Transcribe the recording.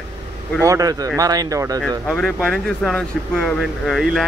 Orders, മറൈന്റെ orders. അവര് 15 ദിവസമാണ് ship, I mean ഈ.